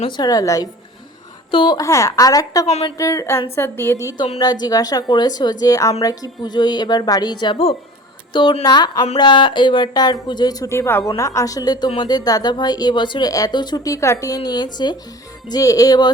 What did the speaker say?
ছাড়া লাইফ। তো হ্যাঁ, আর একটা কমেন্টের অ্যান্সার দিয়ে দিই। তোমরা জিজ্ঞাসা করেছো যে আমরা কি পুজোয় এবার বাড়ি যাব? তো না, আমরা এবারটা আর পুজোয় ছুটি পাবো না। আসলে তোমাদের দাদাভাই এবছরে এত ছুটি কাটিয়ে নিয়েছে যে।